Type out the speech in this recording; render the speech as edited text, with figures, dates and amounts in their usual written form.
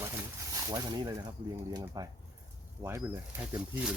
ไว้ทางนี้ไว้ทางนี้เลยนะครับ เรียงเรียงกันไป ไว้ไปเลยให้เต็มที่ไปเลย